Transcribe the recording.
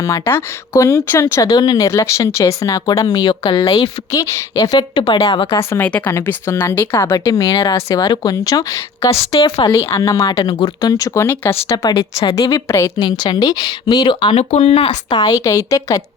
అనమాట. కొంచెం చదువుని నిర్లక్ష్యం చేసినా కూడా మీ యొక్క లైఫ్కి ఎఫెక్ట్ పడే అవకాశం అయితే కనిపిస్తుందండి. కాబట్టి మీనరాశి వారు కొంచెం కష్టే ఫలి అన్న మాటను గుర్తుంచుకొని కష్టపడి చదివి ప్రయత్నించండి. మీరు అనుకున్న స్థాయికైతే.